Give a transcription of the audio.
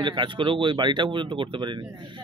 কাজ করেও ওই বাড়িটাও পর্যন্ত করতে পারিনি।